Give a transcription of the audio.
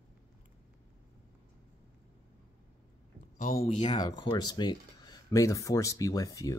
Oh yeah, of course. May the force be with you.